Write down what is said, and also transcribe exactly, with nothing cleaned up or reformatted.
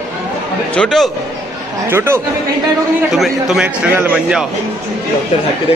छोटू छोटू, तुम तुम एक्सटर्नल बन जाओ।